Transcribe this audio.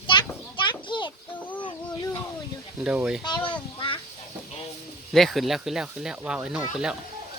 จักเห็ดตูบูลูอยู่ โดย ไปเบิ่งปะ ได้ขึ้นแล้ว ขึ้นแล้ว ขึ้นแล้ว ว้าว ไอ้โน่ขึ้นแล้ว